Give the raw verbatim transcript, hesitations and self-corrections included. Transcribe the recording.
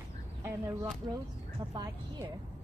And I ro- rode a bike here.